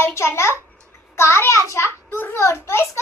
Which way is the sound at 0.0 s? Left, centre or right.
Left.